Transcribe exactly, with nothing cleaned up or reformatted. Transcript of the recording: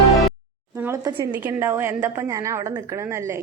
നിങ്ങളിപ്പോൾ ചിന്തിക്കണ്ടാവും, എന്തപ്പം ഞാൻ അവിടെ നിൽക്കണമെന്നല്ലേ.